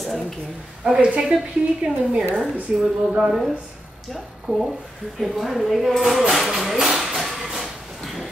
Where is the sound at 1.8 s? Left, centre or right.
Right.